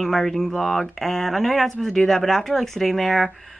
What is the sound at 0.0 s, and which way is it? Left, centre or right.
Speech, centre.